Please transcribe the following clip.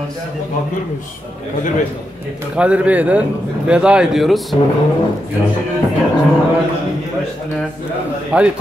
Kalkıyor muyuz? Kadir Bey. Kadir Bey'e de veda ediyoruz. Görüşürüz. Hadi.